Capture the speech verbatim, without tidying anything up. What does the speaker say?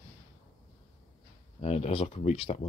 And as I can reach that one.